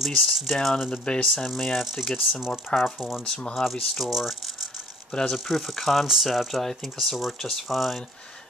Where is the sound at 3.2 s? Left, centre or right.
Centre.